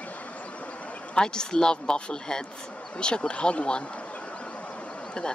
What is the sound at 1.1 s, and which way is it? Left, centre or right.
Speech, centre.